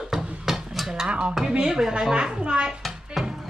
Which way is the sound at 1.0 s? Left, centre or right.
Right.